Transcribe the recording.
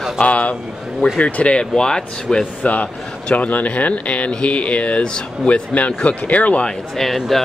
We're here today at Watts with John Lenehan, and he is with Mount Cook Airlines. And